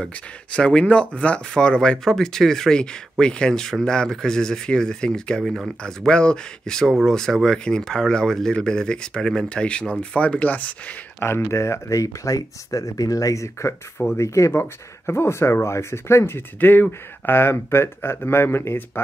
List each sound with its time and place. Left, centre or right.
0.0 s speech: left
11.1 s speech: left
14.6 s speech: left
16.5 s speech: left